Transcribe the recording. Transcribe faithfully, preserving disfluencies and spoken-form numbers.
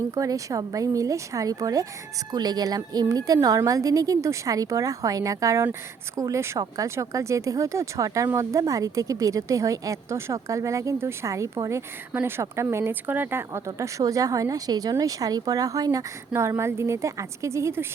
করে সবাই মিলে শাড়ি পরে স্কুলে গেলাম। এমনিতে নর্মাল দিনে কিন্তু শাড়ি পরা হয় না, কারণ স্কুলে সকাল সকাল যেতে হয়, তো ছটার মধ্যে বাড়ি থেকে বেরোতে হয়। এত সকালবেলা কিন্তু শাড়ি পরে মানে সবটা ম্যানেজ করাটা অতটা সোজা হয় না, সেই জন্যই শাড়ি পরা হয় না নর্মাল দিনেতে। আজকে যেহেতু।